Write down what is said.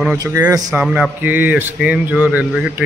हो चुके हैं। सामने आपकी स्क्रीन जो रेलवे की।